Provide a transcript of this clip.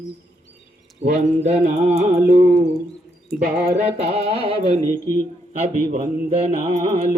వందనాలు భారతావనికి అభివందనాలు.